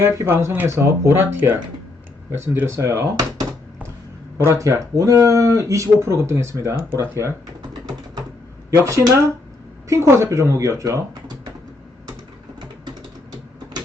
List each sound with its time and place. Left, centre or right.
0.3 s speech: right
4.4 s speech: right
8.7 s speech: right
12.5 s a sound: right